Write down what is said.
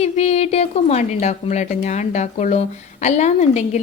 ഈ വീഡിയോക്കും വേണ്ടി ഉണ്ടാക്കുമ്പോഴേട്ടോ ഞാൻ ഉണ്ടാക്കുള്ളൂ. അല്ലാന്നുണ്ടെങ്കിൽ.